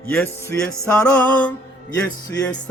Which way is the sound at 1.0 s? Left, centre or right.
Centre.